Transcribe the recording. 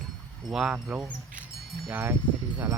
ว่างโล่ง ย้ายไปที่ศาลา